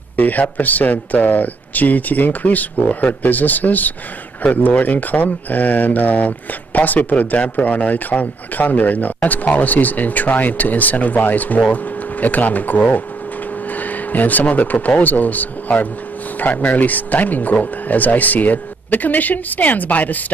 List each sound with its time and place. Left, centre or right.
0.1 s speech: left